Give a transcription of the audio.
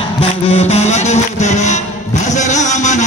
బాగోతాలకు పోతారా, బసరామన.